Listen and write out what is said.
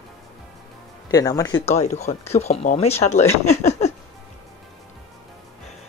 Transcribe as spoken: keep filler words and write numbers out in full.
เดี๋ยวนะมันคือก้อยทุกคน คือผมมองไม่ชัดเลย